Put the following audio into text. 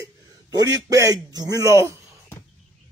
Torí pé ẹ jù mí lọ.